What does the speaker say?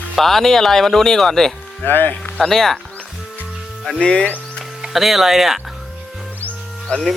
ป๋านี่อะไรมาดูนี่ก่อนดิ ไหน อันเนี้ย อันนี้ อันนี้อะไรเนี่ย อันนี้